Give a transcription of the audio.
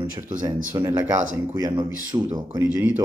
Un certo senso, nella casa in cui hanno vissuto con i genitori.